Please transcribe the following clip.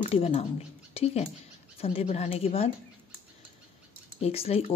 उल्टी बनाऊंगी, ठीक है। फंदे बढ़ाने के बाद एक सिलाई।